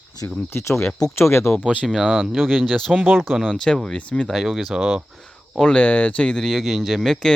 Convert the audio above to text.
지금 뒤쪽에 북쪽에도 보시면 여기 이제 손볼 거는 제법 있습니다. 여기서 원래 저희들이 여기 이제 몇 개.